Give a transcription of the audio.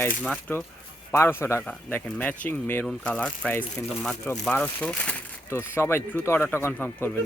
Price মাত্র 1200 টাকা। দেখেন matching maroon colour, price কিন্তু মাত্র 1200। তো সবাই দ্রুত অর্ডারটা কনফার্ম করবেন।